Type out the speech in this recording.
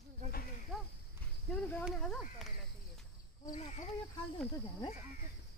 गरिदिनुहुन्छ। त्यो पनि गराउने आज। अब यो फाल्दै हुन्छ झ्याङ है।